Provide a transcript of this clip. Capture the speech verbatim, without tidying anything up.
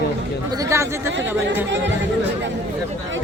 ওই যে গাছ যেতেছে গা।